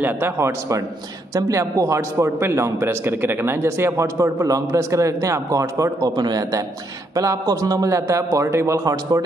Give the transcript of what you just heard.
जाता है hotspot. Simply आपको हॉटस्पॉट पे लॉन्ग प्रेस करके रखना है। जैसे आप हॉटस्पॉट पर लॉन्ग प्रेस करके रखते हैं आपका हॉटस्पॉट ओपन हो जाता है। पहला आपको ऑप्शन मिल जाता है पोर्टेबल हॉटस्पॉट।